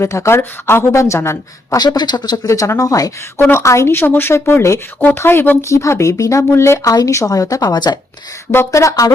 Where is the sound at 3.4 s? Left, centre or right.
Left.